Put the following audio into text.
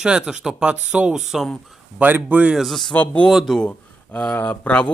Получается, что под соусом борьбы за свободу